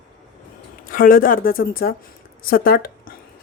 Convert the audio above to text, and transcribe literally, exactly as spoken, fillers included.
हळद अर्धा चमचा, सात आठ.